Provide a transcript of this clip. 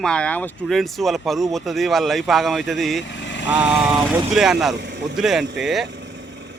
మా స్టూడెంట్స్ వాళ్ళ పరువు పోతుంది, వాళ్ళ లైఫ్ ఆగమవుతుంది, వద్దులే అన్నారు. వద్దులే అంటే.